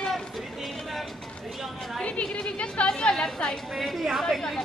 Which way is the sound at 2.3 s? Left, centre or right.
Left.